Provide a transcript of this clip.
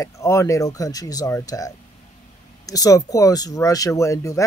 All NATO countries are attacked. So, of course, Russia wouldn't do that.